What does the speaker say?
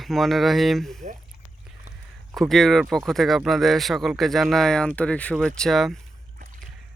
রহিম। খুকি এগ্রোর পক্ষ থেকে আপনাদের সকলকে জানাই আন্তরিক শুভেচ্ছা।